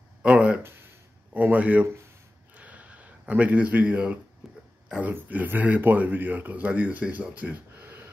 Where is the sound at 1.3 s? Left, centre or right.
Right.